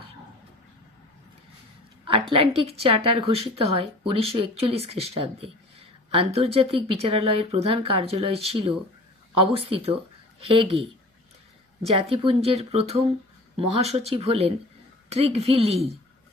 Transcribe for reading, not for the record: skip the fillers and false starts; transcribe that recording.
Atlantic charter ঘোষিত হয় 1941 খ্রিস্টাব্দে। আন্তর্জাতিক বিচারালয়ের প্রধান কার্যালয় ছিল অবস্থিত হেগে। জাতিপুঞ্জের প্রথম মহাসচিব হলেন ট্রিগভি লি।